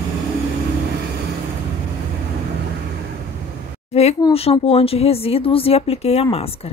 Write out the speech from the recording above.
Veio com um shampoo anti-resíduos e apliquei a máscara.